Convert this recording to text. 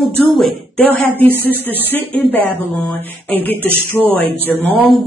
Do it. They'll have these sisters sit in Babylon and get destroyed along.